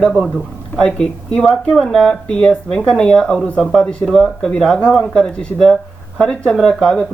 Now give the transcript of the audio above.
ನೀಡಬಹುದು. ಆಯ್ಕೆ. ಈ ವಾಕ್ಯವನ್ನ TS Venkannaiah ಅವರು ಸಂಪಾದಿಸಿರುವ ಕವಿ ರಾಘವಾಂಕ ರಚಿಸಿದ ಹರಿಶ್ಚಂದ್ರ ಕಾವ್ಯ.